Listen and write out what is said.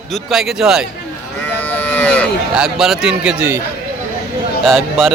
দুধ কয় কেজি হয়? একবারে 3 কেজি, একবারে।